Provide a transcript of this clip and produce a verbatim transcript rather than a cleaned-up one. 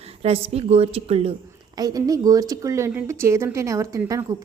Recipe గోరుచిక్కుళ్ళు. అయితే గోరుచిక్కుళ్ళు ఏంటంటే చేదుంటేనే ఎవరు తినటానికి.